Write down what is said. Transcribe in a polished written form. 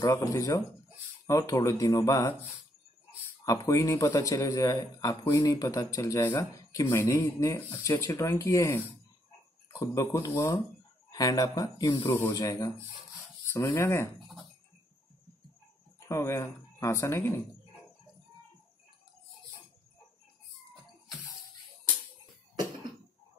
Draw करते जाओ और थोड़े दिनों बाद आपको ही नहीं पता चल जाएगा कि मैंने ही इतने अच्छे अच्छे ड्राइंग किए हैं। खुद ब खुद वह हैंड आपका इम्प्रूव हो जाएगा। समझ में आ गया? हो गया, आसान है कि नहीं?